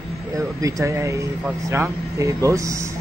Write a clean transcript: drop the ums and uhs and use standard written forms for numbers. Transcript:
Och byta i Falkstrand till buss.